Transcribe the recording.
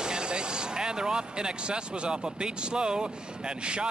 Candidates, and they're off. In Excess was off a beat slow and shot.